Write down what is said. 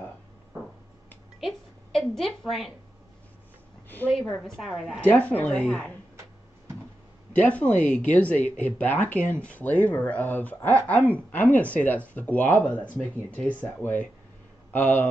It's a different flavor of a sour that I've ever had. Definitely gives a back end flavor of I'm gonna say that's the guava that's making it taste that way.